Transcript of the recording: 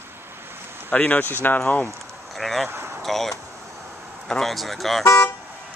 How do you know she's not home? I don't know. Call her. My phone's in the car.